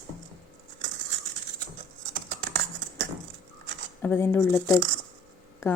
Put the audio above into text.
അപ്പോൾ ഇതിന്റെ ഉള്ളിലത്തെ.